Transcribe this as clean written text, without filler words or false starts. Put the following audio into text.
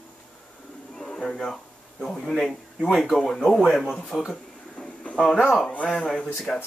There we go. Yo, you ain't going nowhere, motherfucker. Oh no! Well, at least I got